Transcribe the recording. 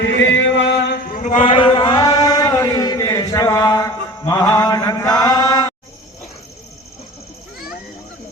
देवा कृपाळू केशवा महानंदा.